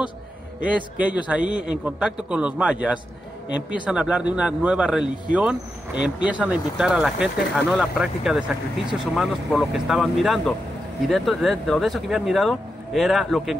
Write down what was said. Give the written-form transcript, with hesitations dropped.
Es que ellos ahí, en contacto con los mayas, empiezan a hablar de una nueva religión, empiezan a invitar a la gente a no la práctica de sacrificios humanos por lo que estaban mirando. Y dentro de eso que habían mirado era lo que